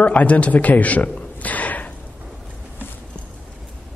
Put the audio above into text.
Identification.